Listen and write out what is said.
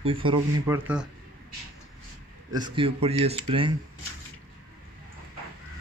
कोई फ़र्क नहीं पड़ता। इसके ऊपर ये स्प्रिंग।